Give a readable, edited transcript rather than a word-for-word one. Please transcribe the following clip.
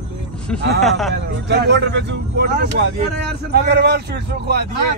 हाँ, कल बॉर्डर पे खुआ दिए। अरे यार सरदार। अग्रवाल स्वीट्स पे खुआ दिए।